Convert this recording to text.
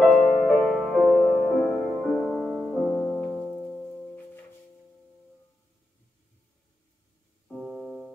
(no speech)